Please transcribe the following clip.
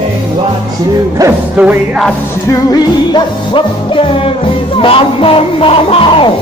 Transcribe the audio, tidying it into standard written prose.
What to do? That's the way I do it. That's what girl is. Mama, mama.